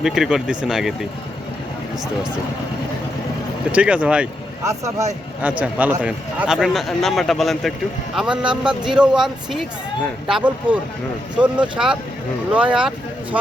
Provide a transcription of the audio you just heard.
বিক্রি করে দিচ্ছেন আগেতেই, বুঝতে পারছি। তো ঠিক আছে ভাই। আচ্ছা ভাই। আচ্ছা, ভালো থাকেন। আপনার নাম্বারটা বলেন তো একটু। আমার নাম্বার 016 44 07 98।